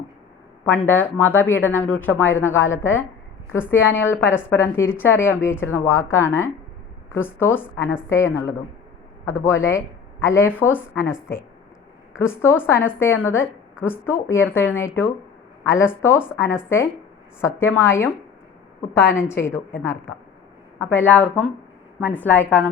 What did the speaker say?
പണ്ട് മതപീഡനം രൂക്ഷമായിരുന്ന കാലത്ത് ക്രിസ്ത്യാനികൾ പരസ്പരം തിരിച്ചറിയാൻ ഉപയോഗിച്ചിരുന്ന വാക്കാണ് ക്രിസ്തോസ് അനസ്തേ എന്നുള്ളതും അതുപോലെ അലേഫോസ് അനസ്തേ. ക്രിസ്തോസ് അനസ്തേ എന്നത് ക്രിസ്തു ഉയർത്തെഴുന്നേറ്റു, അലസ്തോസ് അനസ്തേ സത്യമായും ഉത്ഥാനം ചെയ്തു എന്നർത്ഥം. അപ്പോൾ എല്ലാവർക്കും മനസ്സിലായി കാണും.